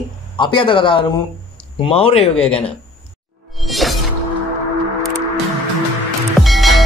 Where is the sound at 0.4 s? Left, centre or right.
Centre.